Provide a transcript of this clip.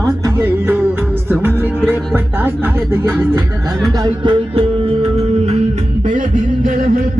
ಎಳ್ಳು ಸುಮ್ಮನಿದ್ರೆ ಪಟಾಕಿ ಎದೆಯಲ್ಲಿ ಸೆಡದಂಗಾಯ್ತೈತೆ. ಬೆಳದಿಂಗಳ.